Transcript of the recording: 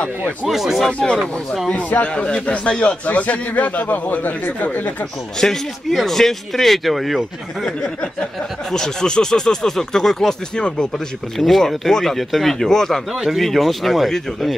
Костя Соборов. 50 Не признается. 69-го года ты или какого? 73-го, елки. Слушай, слушай, стой, стой, стой, стой. Такой классный снимок был. Подожди, подожди. Это видео, это видео. Вот он. Это видео, оно снимает. Видео, да?